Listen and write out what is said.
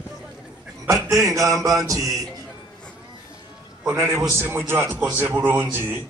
Mbadde ngamba nti Honorable Ssemujju atukoze bulungi.